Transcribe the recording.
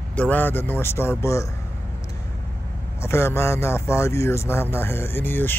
To ride the Norstar, but I've had mine now 5 years and I have not had any issues.